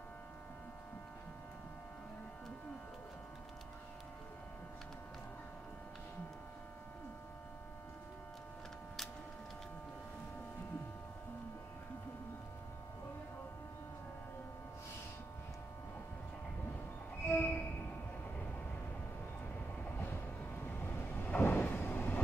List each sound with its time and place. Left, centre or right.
17.3 s train: left
20.8 s vehicle: left
21.7 s train: left